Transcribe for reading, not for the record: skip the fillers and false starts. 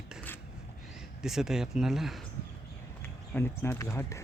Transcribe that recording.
दिसत आहे आपणाला कानिफनाथ घाट.